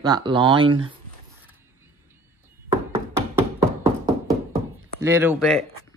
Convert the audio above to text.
That line. Little bit.